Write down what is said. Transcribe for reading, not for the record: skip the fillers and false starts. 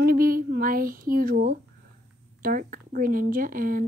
I'm going to be my usual Dark Greninja, and